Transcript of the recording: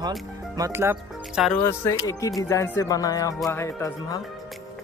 मतलब चारों ओर से एक ही डिजाइन से बनाया हुआ है ताजमहल।